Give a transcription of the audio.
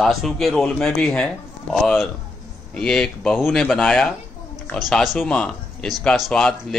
सासू के रोल में भी हैं और ये एक बहू ने बनाया और सासू माँ इसका स्वाद ले।